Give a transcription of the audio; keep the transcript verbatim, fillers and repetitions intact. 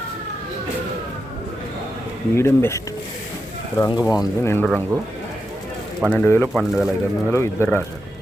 Medium best, రంగు బాగుంది, నిండు రంగు. పన్నెండు వేలు, పన్నెండు వేల ఐదు వందలు ఇద్దరు రాశారు.